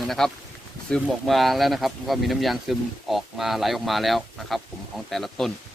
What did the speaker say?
นะครับ ซึมออกมาแล้วนะครับ ก็มีน้ำยางซึมออกมาไหลออกมาแล้วนะครับ ผมของแต่ละต้น